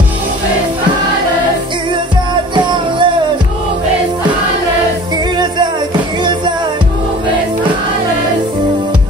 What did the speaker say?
Du bist alles. Ihr seid alles. Du bist alles. Ihr seid, ihr seid. Du bist alles.